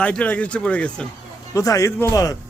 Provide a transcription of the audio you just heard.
লাইটের এগেনস্টে পড়ে গেছেন। কোথায়? ঈদ মোবারক।